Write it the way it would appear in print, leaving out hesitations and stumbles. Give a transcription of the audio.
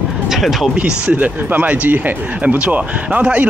这个投币式的贩卖机很不错。然后它一。